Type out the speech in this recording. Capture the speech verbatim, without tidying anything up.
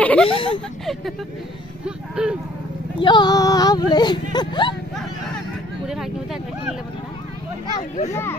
Ya, boleh. Udah lagi udah.